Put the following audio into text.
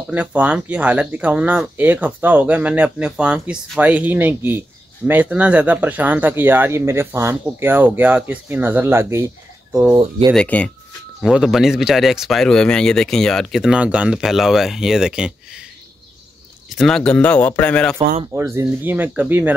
अपने फार्म की हालत दिखाऊँ ना, एक हफ़्ता हो गया मैंने अपने फार्म की सफाई ही नहीं की। मैं इतना ज़्यादा परेशान था कि यार ये मेरे फार्म को क्या हो गया, किसकी नज़र लग गई। तो ये देखें, वो तो बनीस बेचारे एक्सपायर हुए हुए हैं। ये देखें यार कितना गंद फैला हुआ है, ये देखें इतना गंदा हुआ पड़ा है मेरा फार्म। और ज़िंदगी में कभी मेरा